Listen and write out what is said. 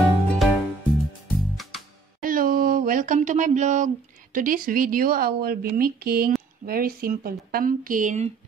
Hello, welcome to my blog. Today's video, I will be making very simple pumpkin.